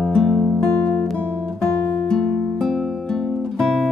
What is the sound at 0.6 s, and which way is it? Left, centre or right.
Guitar, left.